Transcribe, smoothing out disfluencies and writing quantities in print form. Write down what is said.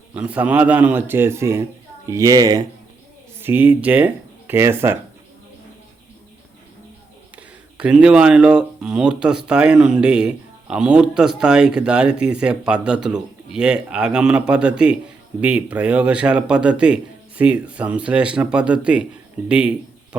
మన సమాధానం వచ్చేసి ఏ సిజే కేసర్. క్రింది వానిలో మూర్త స్థాయి నుండి అమూర్త స్థాయికి దారితీసే పద్ధతులు? ఏ ఆగమన పద్ధతి, బి ప్రయోగశాల పద్ధతి, సి సంశ్లేషణ పద్ధతి, డి.